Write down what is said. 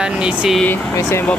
Isi mesin.